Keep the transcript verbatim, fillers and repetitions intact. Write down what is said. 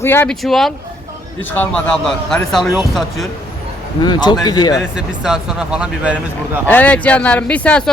Ya bir çuval. Hiç kalmadı abla. Karisalı yok satıyor. Hı, çok Allah izin gidiyor. verirse bir saat sonra falan biberimiz burada. Evet canlarım, bir saat sonra.